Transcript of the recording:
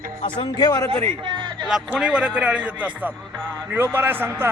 असंख्य वारकरी, लाखोनी वारकरी आळंदीत येत असतात. निळोबाराय सांगतात.